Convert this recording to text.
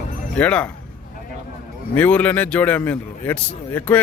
ఏడా మీ ఊర్లోనే జోడి అమ్మిండ్రు. ఎక్కువ.